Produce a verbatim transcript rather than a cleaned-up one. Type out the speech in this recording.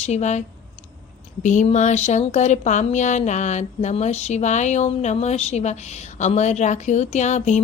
શિવાય. ભીમા શંકર પામ્યા નાથ, નમઃ શિવાય, ઓમ નમઃ શિવાય. અમર રાખ્યું ત્યાં ભીમ.